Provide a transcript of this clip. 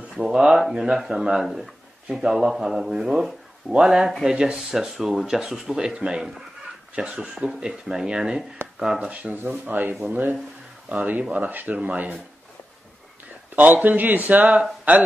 Casusluğa yönəltməməlidir. Çünki Allah Teala buyurur: "Və la təcəssəsu", casusluq etməyin. Casusluq etməyin, yəni qardaşınızın ayıbını arayıb araşdırmayın. Altıncı isə.